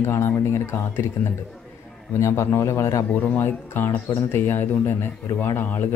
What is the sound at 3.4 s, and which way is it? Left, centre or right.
Speech, left.